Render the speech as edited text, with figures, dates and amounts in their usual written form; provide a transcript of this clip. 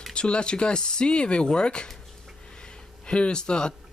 To let you guys see if it works, here's the